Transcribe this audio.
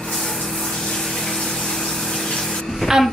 I'm